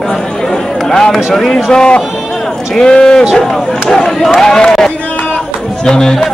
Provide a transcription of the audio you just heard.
Bravo, sorriso. Cheese. Attenzione.